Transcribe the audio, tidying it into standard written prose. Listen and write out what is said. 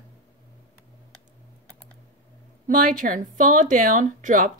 My turn. Fall down, drop.